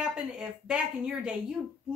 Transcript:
Happen if back in your day you